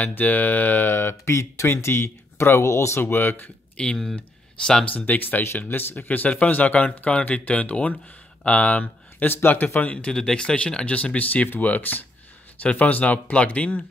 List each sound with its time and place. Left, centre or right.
0.0 s speech: left
0.9 s speech: left
3.0 s speech: left
3.7 s speech: centre
4.9 s speech: left
9.8 s speech: left